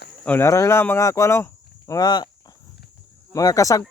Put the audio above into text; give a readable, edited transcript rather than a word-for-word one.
Oh, nara sila mga kuano, mga kasag.